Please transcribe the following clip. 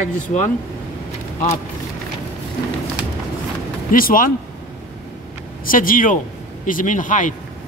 This one up. This one set 0 is mean height.